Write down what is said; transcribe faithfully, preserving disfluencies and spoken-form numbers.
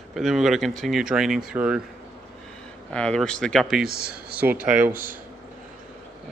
But then we've got to continue draining through uh, the rest of the guppies, swordtails,